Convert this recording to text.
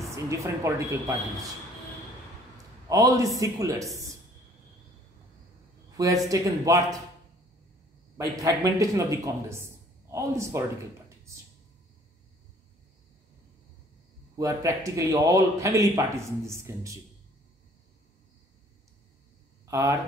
In different political parties, all these seculars who has taken birth by fragmentation of the Congress, all these political parties, who are practically all family parties in this country, are